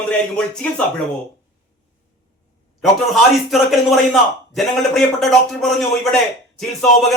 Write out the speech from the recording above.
മന്ത്രിയായിരിക്കുമ്പോൾ ചികിത്സാ പിഴവോ? ഡോക്ടർ ഹാരിസ് ചിറക്കൽ എന്ന് പറയുന്ന ജനങ്ങളുടെ പ്രിയപ്പെട്ട ഡോക്ടർ പറഞ്ഞു, ഇവിടെ ചികിത്സാ ഉപകരണ